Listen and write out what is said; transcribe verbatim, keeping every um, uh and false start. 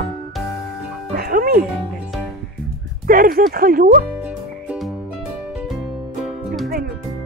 دحومي، تعرف تدخل جوا؟ فين؟